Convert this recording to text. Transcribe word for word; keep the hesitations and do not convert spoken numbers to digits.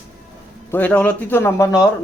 তো এটা হলো তৃতীয় নাম্বার নর।